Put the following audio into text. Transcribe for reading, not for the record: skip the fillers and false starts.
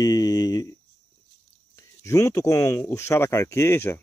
E junto com o chá da carqueja,